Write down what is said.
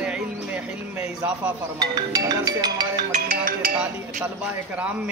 इल्म में हिल्म में इजाफ़ा फरमा। मदरसे अनवार मदीना के तलबा इकराम में।